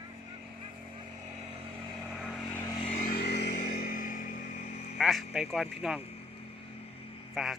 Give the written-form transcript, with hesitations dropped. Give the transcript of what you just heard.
อ่ะไปก่อนพี่น้อง ฝาก